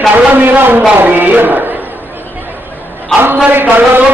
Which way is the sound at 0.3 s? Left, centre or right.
Right.